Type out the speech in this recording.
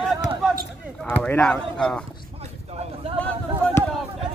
Away na.